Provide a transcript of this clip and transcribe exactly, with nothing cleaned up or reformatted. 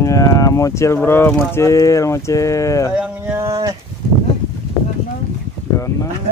Ya, mocil bro, mocil, mocil. Sayangnya. Dona.